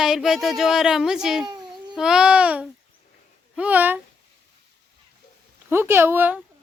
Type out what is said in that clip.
સાહિલભાઈ તો જોવા રમું છે. હો, હું કેવું?